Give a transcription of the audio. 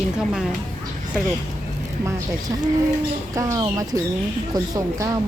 เข้ามาสรุป มาแต่เช้า9มาถึงขนส่ง9